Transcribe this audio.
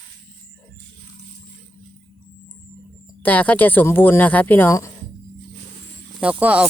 ตาเขาจะสมบูรณ์นะคะ พี่น้อง เราก็เอา